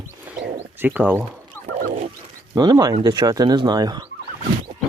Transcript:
Цікаво. Ну, немає індичати, не знаю.